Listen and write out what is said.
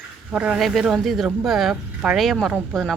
அப்புறம் நிறைய பேர் வந்து இது ரொம்ப பழைய மரம், 30-40.